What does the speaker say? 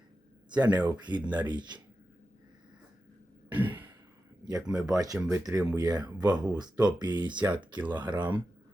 Ця необхідна річ, як ми бачимо, витримує вагу 150 кг.